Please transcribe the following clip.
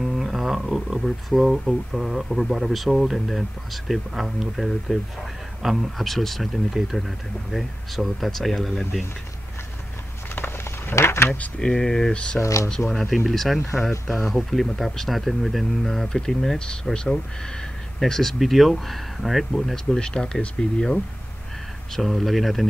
Overflow, overbought, oversold, and then positive ang relative, ang absolute strength indicator natin. Okay, so that's Ayala Land Inc. Alright, next is subukan natin bilisan at hopefully matapos natin within 15 minutes or so. Next is BDO. Alright, next bullish stock is BDO. So lagay natin.